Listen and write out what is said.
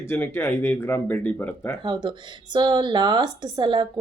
ಜನಕ್ಕೆ 5-5 ಗ್ರಾಮ್ ಬೆಳ್ಳಿ ಬರುತ್ತೆ. ಹೌದು. ಸೊ ಲಾಸ್ಟ್ ಸಲ.